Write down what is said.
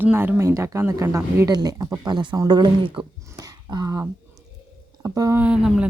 ആരും മൈൻഡാക്കാൻ നിൽക്കണ്ട, വീടല്ലേ, അപ്പോൾ പല സൗണ്ടുകളും കേൾക്കും. അപ്പോൾ നമ്മൾ.